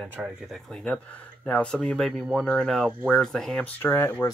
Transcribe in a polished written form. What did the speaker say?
And try to get that cleaned up. Now, some of you may be wondering, where's the hamster at? Where's